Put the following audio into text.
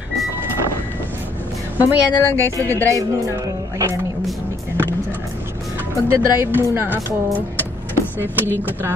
Mamaya na lang guys, magda-drive muna ako. Ayan, may umiimik na naman sa radyo. Magda-drive muna ako kasi feeling ko traffic.